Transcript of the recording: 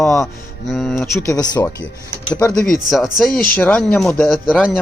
Чути високі. Тепер дивіться, а це є ще рання.